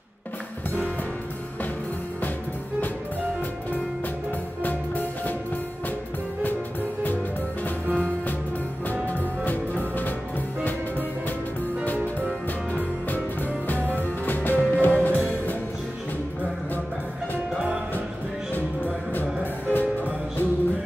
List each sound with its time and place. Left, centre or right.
4.6 s music: left
7.9 s music: left
12.7 s music: left
19.1 s music: left